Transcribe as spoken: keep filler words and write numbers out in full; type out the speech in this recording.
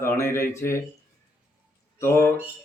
અણી રહી છે. તો.